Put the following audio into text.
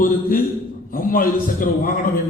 அம்மா இருசக்கர வாகனம்.